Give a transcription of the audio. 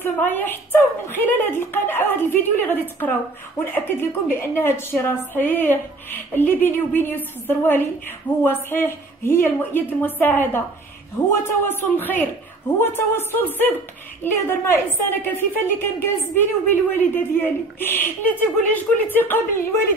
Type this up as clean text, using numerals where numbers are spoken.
معايا حتى من خلال هذه القناة او هذا الفيديو اللي غادي تقراو، ونأكد لكم بان هذا الشيء راه صحيح، اللي بيني وبين يوسف الزروالي هو صحيح، هي يد المساعدة، هو تواصل الخير، هو تواصل صدق. اللي هضر مع انسانه كفيفه اللي كان جالس بيني وبين الوالدة ديالي، اللي تيقول لي شكون اللي تيقابل الوالدة.